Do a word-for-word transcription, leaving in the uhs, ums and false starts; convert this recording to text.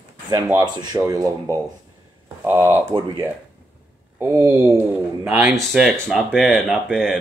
Then watch the show. You'll love them both. Uh, what'd we get? Oh, nine six. Not bad, not bad.